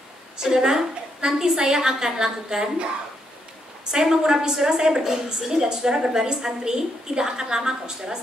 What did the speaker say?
Saudara, nanti saya akan lakukan. Saya mengurapi saudara, saya berdiri di sini dan saudara berbaris antri, tidak akan lama kok saudara.